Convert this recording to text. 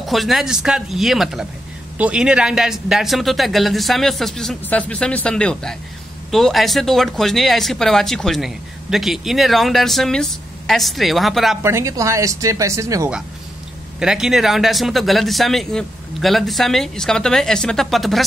खोजना है जिसका ये मतलब है। तो इन रॉन्ग डायरेक्शन मतलब होता है गलत दिशा में, और सस्पिशन में संदेह होता है। तो ऐसे दो वर्ड खोजने हैं या इसके पर्यायवाची खोजने हैं। देखिए, in a wrong direction means astray, वहां पर आप पढ़ेंगे तो वहां एस्ट्रे पैसेज में होगा। कह कि इन रॉन्ग डायरेक्शन मतलब गलत दिशा में, गलत दिशा में इसका मतलब है ऐसे मतलब पथभ्रष्ट।